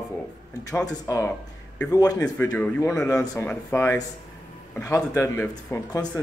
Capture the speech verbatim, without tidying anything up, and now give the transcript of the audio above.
And chances are, if you're watching this video, you want to learn some advice on how to deadlift from constant.